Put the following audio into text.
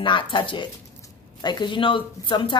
not touch it. Like, cause you know, sometimes.